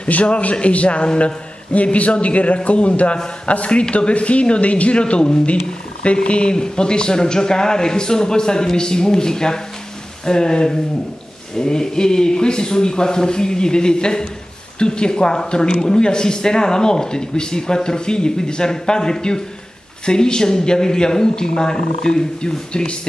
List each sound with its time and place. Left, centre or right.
0.1 s a man's voice: left
6.5 s speech: left